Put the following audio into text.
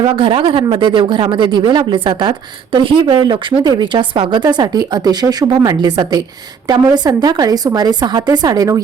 जेव्हा घराघरांमध्ये देवघरामध्ये दिवे लावले जातात तर ही वेळ लक्ष्मी देवीच्या स्वागतासाठी अतिशय शुभ मानली जाते. त्यामुळे संध्याकाळी सुमारे 6 ते 9:30.